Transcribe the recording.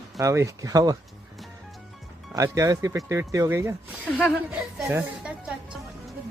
हाँ भाई क्या हुआ आज, क्या है इसकी पिट्टी विट्टी हो गई क्या?